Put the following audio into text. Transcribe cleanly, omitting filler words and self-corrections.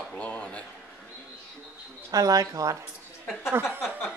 Blowing it. I like hot.